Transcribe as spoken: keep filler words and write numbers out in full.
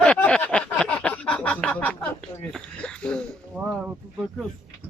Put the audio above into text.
Vay, otuz dokuz.